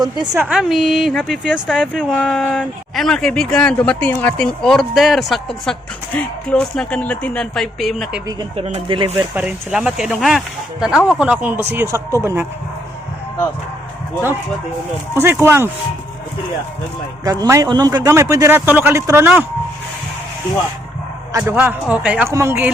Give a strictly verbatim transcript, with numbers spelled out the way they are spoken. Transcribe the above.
Kunti sa amin. Happy Fiesta, everyone. Ayan mga kaibigan, dumating yung ating order. Saktong-sakto. Close ng kanila tindahan, five p m na kaibigan, pero nag-deliver pa rin. Salamat kay Dong ha. Tanawa ko na akong basiyo, sakto ba na? Oh, No? Kuwang, unom. Unsay kuwang? Botelya, gagmay. Gagmay, unom kagamay. Pwede ra tulo ka litro no? Duha. Aduha. Okay, ako mang.